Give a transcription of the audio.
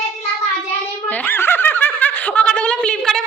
ও কতগুলো ফ্লিপকার্টে।